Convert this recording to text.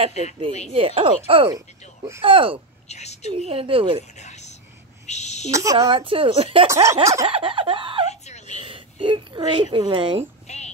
Got the thing. Yeah. Oh, oh. Oh. What you gonna do with it? You saw it too. You creepy, man.